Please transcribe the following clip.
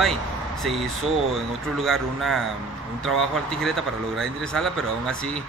Hay. Se hizo en otro lugar un trabajo a la tijereta para lograr enderezarla, pero aún así.